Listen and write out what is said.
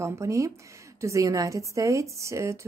Company to the United States.